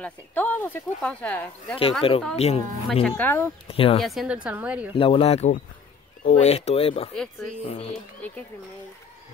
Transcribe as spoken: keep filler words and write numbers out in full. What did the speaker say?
Todo se ocupa, o sea, Que, pero todo bien, machacado ya. Y haciendo el salmuerio. La volada que... O oh, esto, Eva. Esto, sí, sí, es que es remedio.